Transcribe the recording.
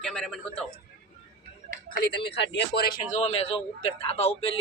Cameraman બતાવો ખાલી તમે, ખાલી ડેકોરેશન જોવો. મેં જો ઉપર ધાબા ઉપર.